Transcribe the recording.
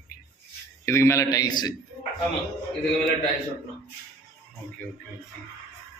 இதுக்கு மேலே டைல்ஸு. ஆமாம், இதுக்கு மேலே டைல்ஸ் ஒட்டணும். Okay okay okay.